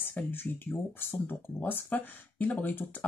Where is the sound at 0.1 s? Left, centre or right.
Left.